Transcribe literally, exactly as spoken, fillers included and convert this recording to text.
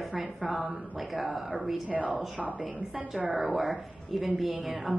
Different from like a, a retail shopping center or even being in a